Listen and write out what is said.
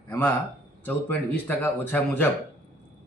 એમાં 14.20% ઓછા મુજબ.